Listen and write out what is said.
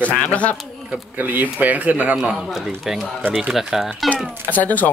สามแล้วครับ กับกะหรี่แปงขึ้นนะครับเนาะ กะหรี่แปง กะหรี่ขึ้นราคา ใส่ตึงสอง